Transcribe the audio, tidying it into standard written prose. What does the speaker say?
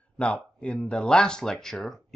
Now, in the last lecture,